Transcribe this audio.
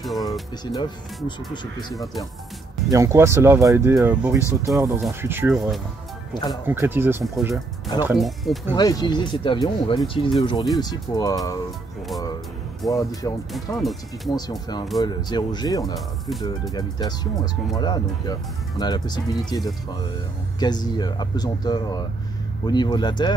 Sur PC9 ou surtout sur PC21. Et en quoi cela va aider Boris Sauter dans un futur pour concrétiser son projet d'entraînement? On pourrait utiliser cet avion, on va l'utiliser aujourd'hui aussi pour voir différentes contraintes. Donc typiquement, si on fait un vol 0G, on n'a plus de gravitation à ce moment-là. Donc on a la possibilité d'être en quasi apesanteur au niveau de la Terre.